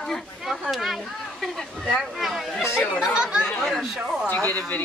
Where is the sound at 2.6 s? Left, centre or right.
Left.